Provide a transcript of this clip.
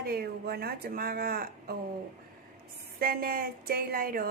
တွေကိုပေါ့နော် ကျမက ဟိုစက်နဲ့ကြိတ်လိုက်တော့။